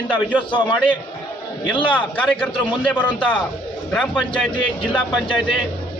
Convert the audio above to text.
ವಿಜಯೋತ್ಸವ ಮಾಡಿ ಎಲ್ಲ ಕಾರ್ಯಕರ್ತರು ಮುಂದೆ ಬರುವಂಥ ಗ್ರಾಮ ಪಂಚಾಯತಿ, ಜಿಲ್ಲಾ ಪಂಚಾಯತಿ.